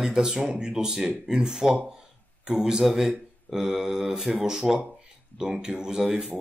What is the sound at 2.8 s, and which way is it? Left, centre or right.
Speech, centre.